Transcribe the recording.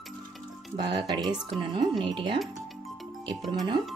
బాగా కడిగేసుకున్నాను నీట్గా. ఇప్పుడు మనం